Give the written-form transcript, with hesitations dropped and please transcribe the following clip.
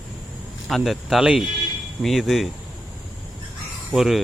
அந்த தலை மீது ஒரு